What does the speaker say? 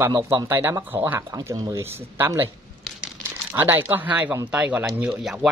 Và một vòng tay đá mắt hổ hạt khoảng chừng 18 ly. Ở đây có hai vòng tay gọi là nhựa dạ quang.